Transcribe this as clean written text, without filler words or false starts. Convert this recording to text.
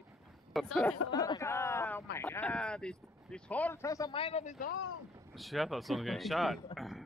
Oh my god, this horse has a mind of his own. Shit, I thought someone was getting shot.